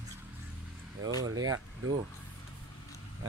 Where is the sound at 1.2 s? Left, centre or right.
Centre.